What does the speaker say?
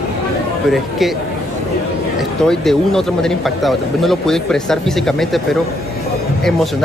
Pero es que estoy de una u otra manera impactado. Tal vez no lo puedo expresar físicamente, pero emocionalmente.